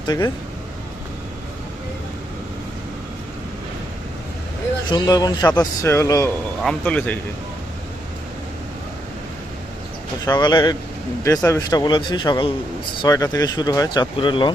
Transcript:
থেকে। সুন্দরবন 27 হলো আমতলী থেকে। তো সকালে ডে সার্ভিসটা বলে দিচ্ছি, সকাল 6টা থেকে শুরু হয় চাঁদপুরের লঞ্চ।